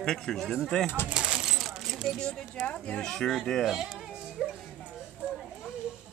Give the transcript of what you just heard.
Pictures, didn't they? Did they do a good job? They sure did.